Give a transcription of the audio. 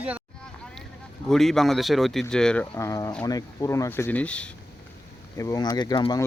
ঘুড়ি বাংলাদেশের ঐতিহ্যের অনেক পুরনো একটা জিনিস এবং আগে গ্রাম বাংলা।